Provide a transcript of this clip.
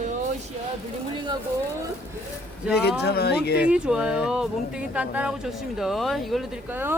씨알 블링블링하고. 이게 괜찮아, 이게. 몸뚱이 좋아요. 몸뚱이 단단하고 좋습니다. 이걸로 드릴까요?